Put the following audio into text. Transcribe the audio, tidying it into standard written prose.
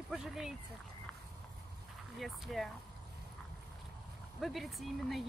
Пожалеете, если выберете именно.